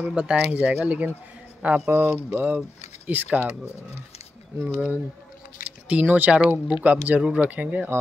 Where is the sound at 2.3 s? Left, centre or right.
Right.